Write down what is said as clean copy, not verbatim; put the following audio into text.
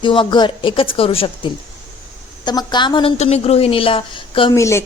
किंवा घर एकच करू शकतील. तर मग का म्हणून तुम्ही गृहिणीला कमी लेख?